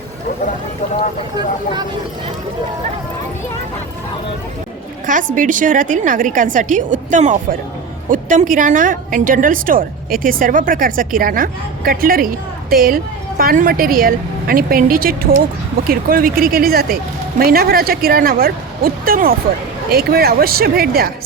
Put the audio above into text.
खास बीड शहरातील नागरिकांसाठी उत्तम ऑफर. उत्तम किराणा and general store येथे सर्व प्रकारचा किराणा, कटलरी, तेल, पान मटेरियल आणि पेंडीचे ठोक व किरकोळ विक्री केली जाते. महिनाभराच्या किराणावर उत्तम ऑफर. एक वेळ अवश्य भेट द्या.